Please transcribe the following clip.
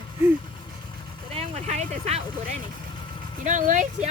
แสดงว่าไถแต่เช้าพู้นได้นี่ พี่น้องเอ้ย สิ